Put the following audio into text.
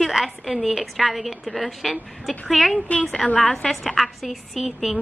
To us in the Extravagant Devotion, declaring things allows us to actually see things.